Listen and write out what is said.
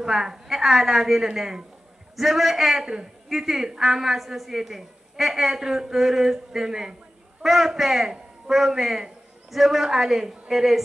Repas et à laver le linge. Je veux être utile à ma société et être heureuse demain. Ô Père, ô Mère, je veux aller et réussir.